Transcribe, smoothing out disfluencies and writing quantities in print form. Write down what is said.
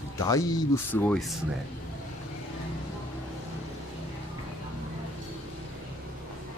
だいぶすごいっすね。